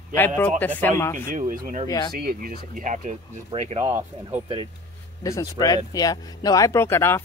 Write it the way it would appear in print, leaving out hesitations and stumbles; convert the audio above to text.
Yeah, I broke the stem off. That's all you can do is whenever you see it, you have to just break it off and hope that it doesn't spread. Yeah. No, I broke it off.